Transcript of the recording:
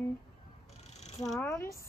Drums.